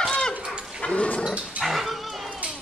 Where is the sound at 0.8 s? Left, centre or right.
Left.